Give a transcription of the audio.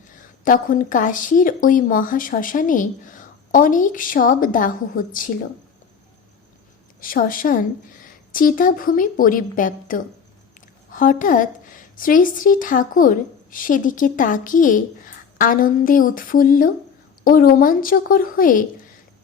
তখন কাশীর ওই মহাশ্মশানে অনেক শব দাহ হচ্ছিল। শ্মশান চিতাভূমি পরিব্যাপ্ত। হঠাৎ শ্রী শ্রী ঠাকুর সেদিকে তাকিয়ে আনন্দে উৎফুল্ল ও রোমাঞ্চকর হয়ে।